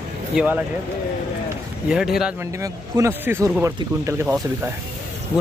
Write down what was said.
ये वाला ढेर, यह ढेर आज मंडी में 7900 रुपये प्रति क्विंटल के भाव से बिका है।